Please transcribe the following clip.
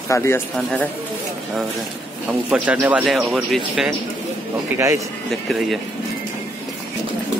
काली स्थान है और हम ऊपर चढ़ने वाले हैं ओवर ब्रिज पे। ओके गाइस, देखते रहिए।